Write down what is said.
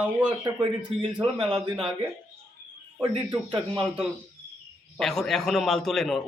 ও একটা কইরে থুই গেছিল মেলা দিন আগে, ওই টুকটাক মালটাল। এখনো মাল তোলেন?